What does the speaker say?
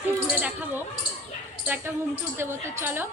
ঘুরে দেখাবো, তো একটা হোম ট্যুর দেবো। তো চলো।